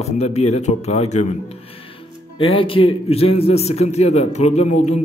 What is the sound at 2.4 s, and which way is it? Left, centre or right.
A man's voice, left.